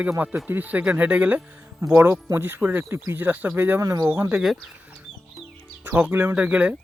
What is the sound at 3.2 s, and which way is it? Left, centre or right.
Speech, right.